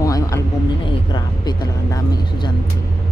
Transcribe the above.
Nga yung album nila eh, grabe talaga, ang daming estudyante.